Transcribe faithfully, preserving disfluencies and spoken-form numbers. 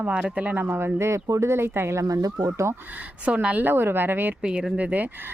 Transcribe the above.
வாரத்தில் நம்ம வந்து பொடுதலை தைலம் வந்து போட்டோம். ஸோ நல்ல ஒரு வரவேற்பு இருந்தது.